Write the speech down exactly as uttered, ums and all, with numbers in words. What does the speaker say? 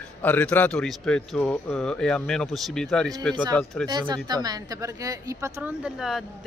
Arretrato rispetto eh, e ha meno possibilità rispetto ad altre zone d'Italia. Esattamente, perché i patron della,